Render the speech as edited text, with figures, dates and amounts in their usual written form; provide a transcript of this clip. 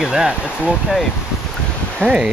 Look at that, it's a little cave. Hey,